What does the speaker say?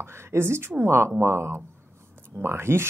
Existe uma rixa.